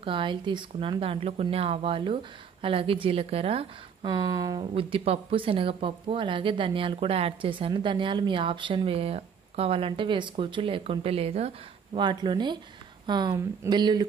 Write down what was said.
Oil తీసుకున్నాను. దాంట్లో కొన్ని ఆవాలు, అలాగే జీలకర్ర, ఉద్దిపప్పు, శనగపప్పు, అలాగే ధనియాలు కూడా యాడ్ చేశాను. ధనియాలు మీ ఆప్షన్ కావాలంటే వేసుకోవచ్చు, లేకుంటే లేదు. వాటిలోనే వెల్లుల్లి.